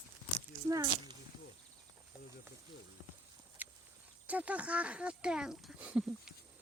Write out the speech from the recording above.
На. Це така хатинка.